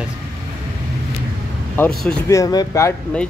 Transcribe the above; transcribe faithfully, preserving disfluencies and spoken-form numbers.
और स्विच भी हमें पैड नहीं।